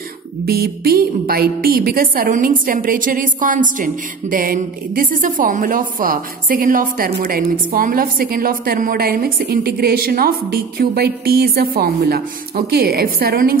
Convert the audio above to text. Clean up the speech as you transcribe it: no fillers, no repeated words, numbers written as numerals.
BP by T, because surroundings temperature is constant. Then this is a formula of second law of thermodynamics. Formula of second law of thermodynamics, integration of dQ by T is a formula. Okay, if surrounding